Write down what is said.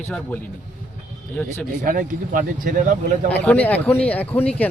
কিছু আর বলিনি। এই হচ্ছে বিষয়। এখানে কিছু পার্টির ছেলেরা বলেছে। এখনই এখনই এখনই কেন?